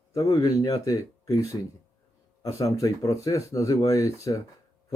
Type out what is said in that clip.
та вивільняти кисень. А сам цей процес називається.